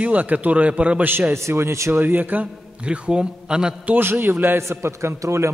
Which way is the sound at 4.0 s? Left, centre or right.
Right.